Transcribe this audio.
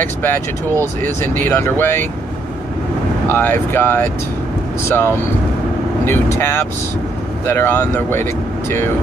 Next batch of tools is indeed underway. I've got some new taps that are on their way to